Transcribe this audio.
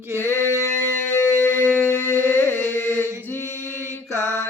Ke jika.